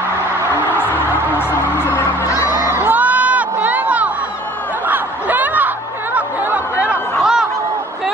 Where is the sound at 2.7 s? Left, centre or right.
Right.